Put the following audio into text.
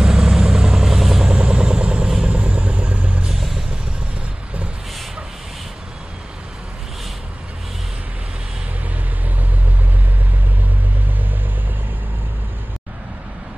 (no speech)